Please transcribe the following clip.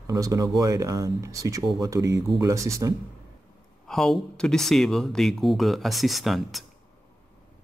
I'm just going to go ahead and switch over to the Google Assistant. How to disable the Google Assistant.